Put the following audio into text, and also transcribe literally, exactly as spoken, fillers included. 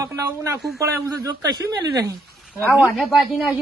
નવું નાખવું પડે એવું છે, જો કશું મેલ્યું નહીં. આ વાને પાછી નાખ્યું.